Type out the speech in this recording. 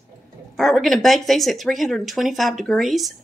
All right, we're going to bake these at 325 degrees.